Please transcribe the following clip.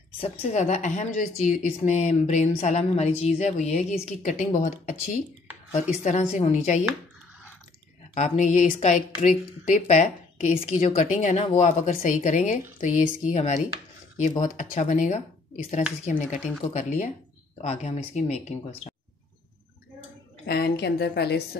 सबसे ज़्यादा अहम जो इस चीज़ इसमें ब्रेन मसाला में हमारी चीज़ है वो ये है कि इसकी कटिंग बहुत अच्छी और इस तरह से होनी चाहिए। आपने ये इसका एक टिप है कि इसकी जो कटिंग है ना वो आप अगर सही करेंगे तो ये इसकी हमारी ये बहुत अच्छा बनेगा। इस तरह से इसकी हमने कटिंग को कर लिया। तो आगे हम इसकी मेकिंग को स्टार्ट। पैन के अंदर पहले।